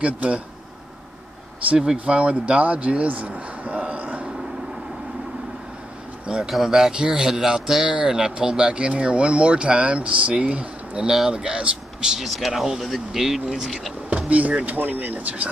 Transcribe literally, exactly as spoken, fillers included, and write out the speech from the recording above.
At the, see if we can find where the Dodge is, and uh, and we're coming back here, headed out there, and I pulled back in here one more time to see, and now the guy's, she just got a hold of the dude, and he's gonna be here in twenty minutes or something.